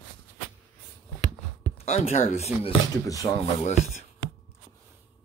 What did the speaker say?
I'm tired of seeing this stupid song on my list.